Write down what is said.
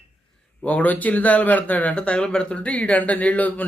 ఒకడు వచ్చి ఇల్లు తగలబెడుతున్నాడు అంటే తగలబెడుతుంటే ఈడంట నీళ్ళు.